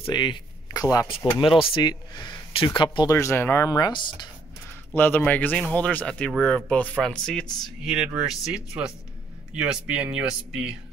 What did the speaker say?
A collapsible middle seat, two cup holders and an armrest, leather magazine holders at the rear of both front seats, heated rear seats with USB and USB